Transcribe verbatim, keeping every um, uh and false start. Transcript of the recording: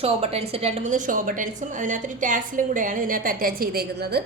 Show buttons, രണ്ട് മൂന്ന് show ബട്ടൺസും അതിനകത്തൊരു ടാസിലും കൂടെയാണ് ഇതിനകത്ത് അറ്റാച്ച് ചെയ്തേക്കുന്നത്.